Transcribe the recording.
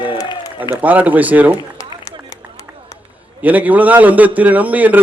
அந்த பாராட்டு போய் சேரும். எனக்கு இவ்வளவு நாள் வந்து திரு நம்பி என்று.